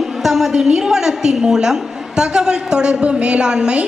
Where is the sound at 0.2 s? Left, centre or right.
Centre.